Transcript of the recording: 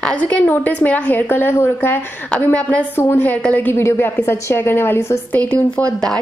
As you can notice मेरा hair colour हो रखा है। अभी मैं अपना सून हेयर कलर की वीडियो भी आपके साथ शेयर करने वाली हूँ, so stay tuned for that.